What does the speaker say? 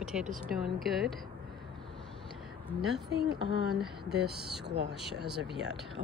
Potatoes are doing good. Nothing on this squash as of yet.